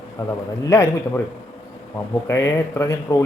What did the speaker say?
കഥാപാത്രം. എല്ലാവരും കുറ്റം പറയും. മമ്മൂക്കയെ എത്ര ഞാൻ ട്രോൾ.